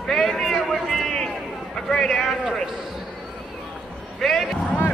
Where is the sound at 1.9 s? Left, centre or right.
Centre.